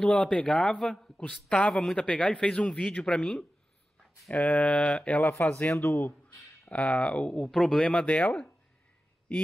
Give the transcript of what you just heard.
Ela pegava, custava muito a pegar. Ele fez um vídeo para mim, ela fazendo o problema dela.